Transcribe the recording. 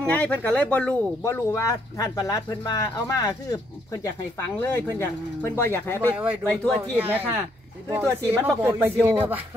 ไงเพิ่นก็เลยบ่รู้ว่าท่านปลัดเพิ่นว่าเอามาคือเพิ่นอยากให้ฝังเลยเพิ่นบ่อยากให้ไปทั่วทีปนะคะคือทั่วทีปมันบ่เกิดประโยชน์